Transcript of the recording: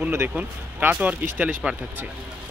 দেখুন cutwork stylish পার থাকছে।